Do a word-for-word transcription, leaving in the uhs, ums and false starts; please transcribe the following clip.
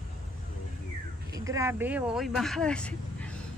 Eh, grabe, oo, ibang klase.